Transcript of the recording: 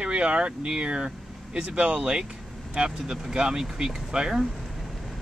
Here we are near Isabella Lake after the Pagami Creek fire.